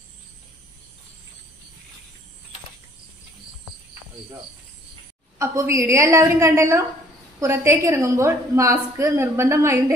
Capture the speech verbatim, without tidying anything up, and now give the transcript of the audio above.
അപ്പോൾ വീഡിയോ എല്ലാവരും കണ്ടല്ലോ. പുറത്തേക്ക് ഇറങ്ങുമ്പോൾ മാസ്ക് നിർബന്ധമായും.